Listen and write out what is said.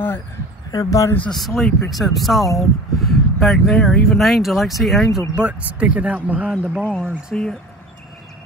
All right, everybody's asleep except Saul back there. Even Angel, I can see Angel's butt sticking out behind the barn. See it?